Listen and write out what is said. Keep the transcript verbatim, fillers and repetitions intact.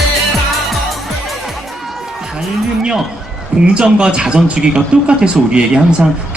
달은요, 공전과 자전 주기가 똑같아서 우리에게 항상.